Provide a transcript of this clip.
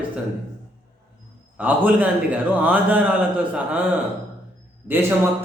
రాహుల్ గాంధీ గారు ఆధారాలతో సహా దేశం మొత్తం.